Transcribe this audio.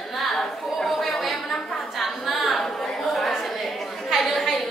Nà, cô em ꞌnắm pha chăn nà. Cô ꞌsịn ꞌnị. Hảư đơ, hảư đơ.